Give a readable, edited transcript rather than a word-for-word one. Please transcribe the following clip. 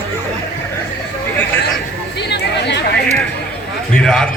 మీరు.